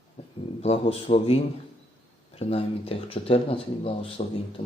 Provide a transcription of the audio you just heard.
благословінь, принаймні тих 14 благословінь.